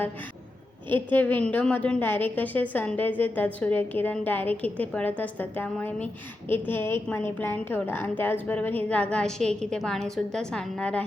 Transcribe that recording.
इथे विंडोमधून डायरेक्ट असे सनरेज येतात, सूर्यकिरण डायरेक्ट इथे पडत असतात. त्यामुळे मी इथे एक मनी प्लांट ठेवला आणि त्याचबरोबर ही जागा अशी आहे की ते पाणीसुद्धा सांडणार आहे.